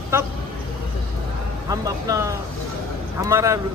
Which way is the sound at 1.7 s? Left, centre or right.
Centre.